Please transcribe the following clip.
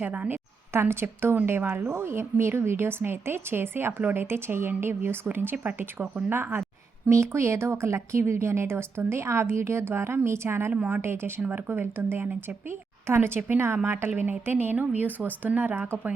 దాన్ని తను చెప్తూ ఉండేవాళ్ళు. మీరు వీడియోస్ని అయితే చేసి అప్లోడ్ అయితే చేయండి, వ్యూస్ గురించి పట్టించుకోకుండా. మీకు ఏదో ఒక లక్కీ వీడియో అనేది వస్తుంది, ఆ వీడియో ద్వారా మీ ఛానల్ మానిటైజేషన్ వరకు వెళ్తుంది అని చెప్పి తను చెప్పిన ఆ మాటలు వినైతే నేను వ్యూస్ వస్తున్నా రాకపోయినా.